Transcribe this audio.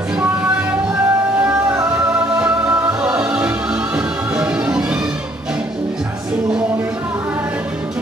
My love. As so long as I.